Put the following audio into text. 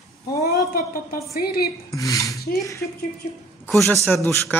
O, pa, Filip. Cip, cip, cip, cip. Kurze serduszka.